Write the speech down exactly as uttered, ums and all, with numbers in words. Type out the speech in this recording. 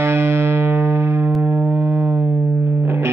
(no speech)